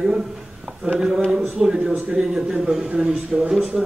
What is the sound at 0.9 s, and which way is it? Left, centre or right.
A man's voice, centre.